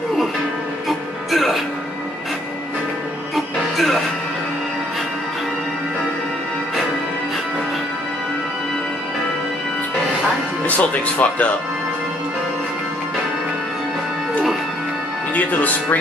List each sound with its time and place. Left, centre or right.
0.8 s music: centre
3.3 s music: centre
10.8 s music: left
15.3 s speech: left